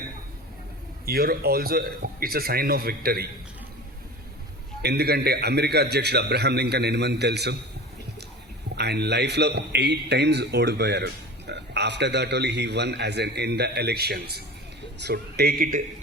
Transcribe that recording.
You're also, it's a sign of victory. ఎందుకంటే America అధ్యక్షుడు Abraham Lincoln ఎనిమంది తెలుసు? ఆయన లైఫ్లో 8 టైమ్స్ ఓడిపోయారు. After that only he won in the elections. So take it.